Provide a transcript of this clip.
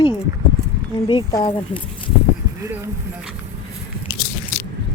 నేను బీక్ తాగంటున్నా.